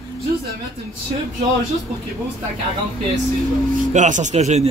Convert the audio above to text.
Juste de mettre une chip, genre juste pour qu'il booste à 40 PSI, genre. Ah, ça serait génial.